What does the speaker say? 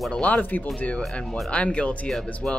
What a lot of people do, and what I'm guilty of as well,